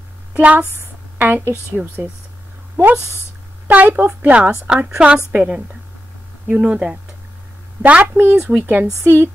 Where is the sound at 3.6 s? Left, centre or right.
Right.